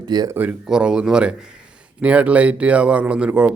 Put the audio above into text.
പറ്റിയ ഒരു കുറവെന്ന് പറയാം. ഇനി ഹെഡ് ലൈറ്റ് ആ ഭാഗങ്ങളൊന്നും ഒരു കുഴപ്പം.